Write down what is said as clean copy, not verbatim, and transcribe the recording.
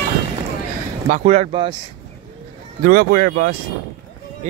বাঁকুড়ার বাস, দুর্গাপুরের বাস।